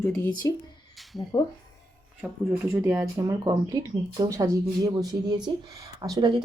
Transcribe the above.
পুজো দিয়েছি। দেখো সব পুজো টুজো দেওয়া আজকে আমার কমপ্লিট। ঘরকেও সাজিয়ে গুজিয়ে বসিয়ে দিয়েছি। আসলে আজকে।